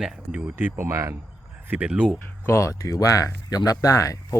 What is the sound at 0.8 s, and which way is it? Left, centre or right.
Speech, right.